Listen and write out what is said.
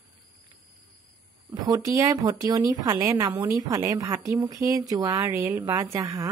ভটিয়াই ভটিয়নি ফালে, নামনি ফালে ভাটিমুখে যোৱা ৰেল বা জাহাজ।